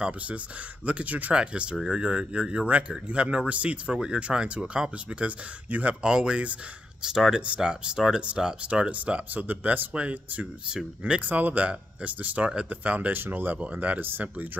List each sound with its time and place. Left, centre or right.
0.8 s speech: right